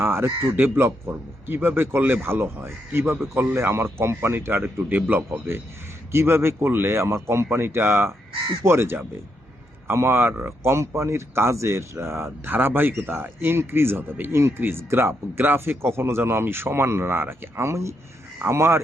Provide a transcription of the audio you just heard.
আরেকটু ডেভেলপ করব, কিভাবে করলে ভালো হয়, কিভাবে করলে আমার কোম্পানিটা আরেকটু ডেভেলপ হবে, কিভাবে করলে আমার কোম্পানিটা উপরে যাবে, আমার কোম্পানির কাজের ধারাবাহিকতা ইনক্রিজ হতে হবে, ইনক্রিজ গ্রাফে কখনো যেন আমি সমান না রাখি। আমি আমার।